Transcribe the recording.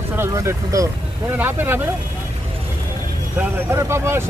చూడండి ఎట్లుంటుందో. ఆపేరా మీరు? అరే పాప.